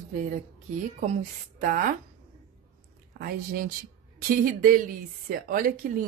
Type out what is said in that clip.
Ver aqui como está. Ai, gente, que delícia! Olha que lindo.